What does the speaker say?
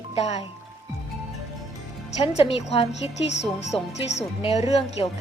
ได้ ฉันจะมีความคิดที่สูงส่งที่สุดในเรื่องเกี่ยว